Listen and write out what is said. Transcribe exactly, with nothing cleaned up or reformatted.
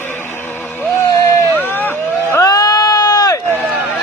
Oi!